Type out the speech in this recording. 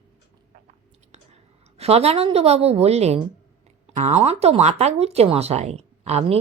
সদানন্দবাবু বললেন, আমার তো মাথা ঘুরছে মশাই, আপনি।